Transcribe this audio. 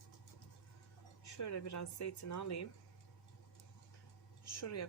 Şöyle biraz zeytin alayım. Şuraya.